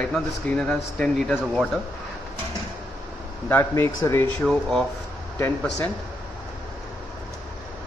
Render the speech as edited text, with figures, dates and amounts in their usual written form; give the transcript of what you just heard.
Right now this cleaner has 10 liters of water. That makes a ratio of 10%.